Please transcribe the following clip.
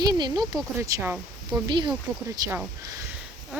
Ну, покричав, побігав, покричав.